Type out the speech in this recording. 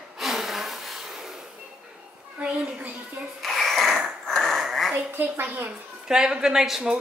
Wait, Andy, go like this. Wait, take my hand. Can I have a good night schmooze?